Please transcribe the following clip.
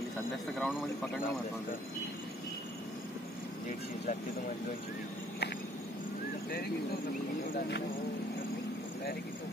सध्याच तर ग्राउंडमध्ये पकडणं महत्वाचं आहे. 150 लागते तुम्हाला, 200.